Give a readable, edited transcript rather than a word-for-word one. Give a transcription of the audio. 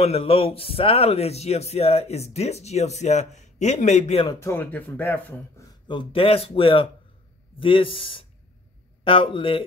On the load side of this GFCI is this GFCI. It may be in a totally different bathroom. So that's where this outlet